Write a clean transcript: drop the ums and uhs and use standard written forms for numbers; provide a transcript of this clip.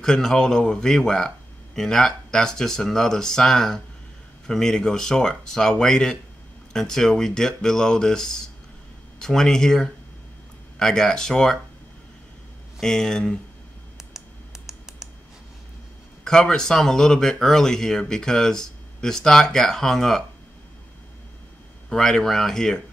Couldn't hold over VWAP, and that's just another sign for me to go short. So I waited until we dipped below this 20 here. I got short and covered some a little bit early here because the stock got hung up right around here.